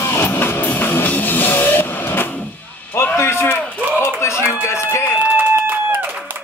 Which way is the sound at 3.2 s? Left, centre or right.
Left.